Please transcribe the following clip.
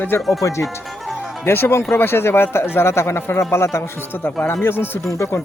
কলেজের অপোজিট। দেশ এবং প্রবাসে যে যারা থাকেন, আপনারা ভালা থাকো, সুস্থ থাকো। আর আমি একজন ছোটো মোটো।